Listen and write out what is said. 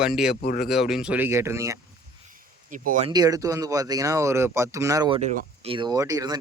வண்டி எப்படி இருக்குது அப்படின்னு சொல்லி கேட்டிருந்தீங்க. இப்போ வண்டி எடுத்து வந்து பார்த்தீங்கன்னா ஒரு 10 மணி நேரம் ஓட்டியிருக்கோம். இது ஓட்டியிருந்தால்.